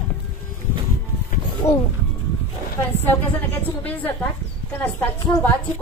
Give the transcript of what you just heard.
Penseu que és en aquests moments d'atac que en estat salvatge.